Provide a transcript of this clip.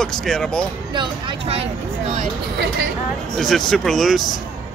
Looks gettable. No, I tried it. It's not. Is it super loose?